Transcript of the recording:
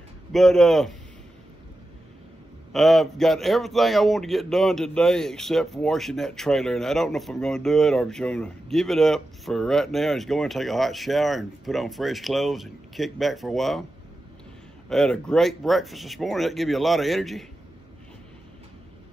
But I've got everything I want to get done today except for washing that trailer, and I don't know if I'm going to do it or I'm going to give it up for right now and just go and take a hot shower and put on fresh clothes and kick back for a while. I had a great breakfast this morning. That gave me a lot of energy.